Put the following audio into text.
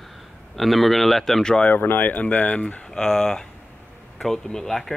And then we're going to let them dry overnight and then coat them with lacquer.